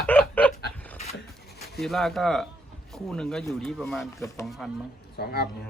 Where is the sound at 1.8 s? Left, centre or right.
Centre.